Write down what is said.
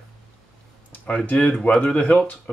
I did weather the hilt a